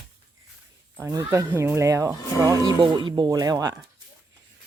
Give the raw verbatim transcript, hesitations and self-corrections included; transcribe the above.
ตอนนี้ก็หิวแล้ว ร้องอีโบอีโบแล้วอะ